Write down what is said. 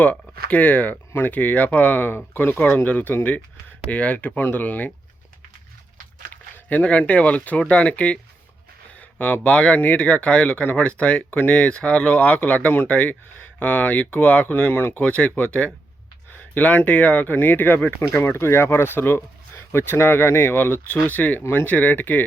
మనకి కొనుక్కోవడం జరుగుతుంది ఈ అరటి పండులని. ఎందుకంటే వాళ్ళకి చూడడానికి బాగా నీట్గా కాయలు కనపడిస్తాయి. కొన్నిసార్లు ఆకులు అడ్డం ఉంటాయి, ఎక్కువ ఆకులు మనం కోసేయకపోతే. ఇలాంటి నీట్గా పెట్టుకుంటే మటుకు వ్యాపారస్తులు వచ్చినా కానీ వాళ్ళు చూసి మంచి రేటుకి.